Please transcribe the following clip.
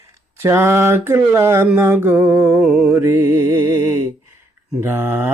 Chakla Nagari.